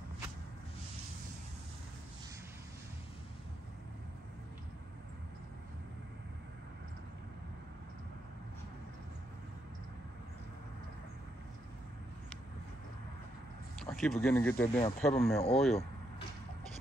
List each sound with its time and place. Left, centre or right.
13.7 s speech: centre
15.3 s speech: centre